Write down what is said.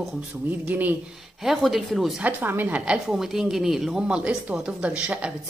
و500 جنيه. هاخد الفلوس هدفع منها ال 1200 جنيه اللي هم القسط، وهتفضل الشقة.